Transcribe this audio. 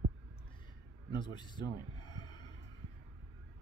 Knows what she's doing.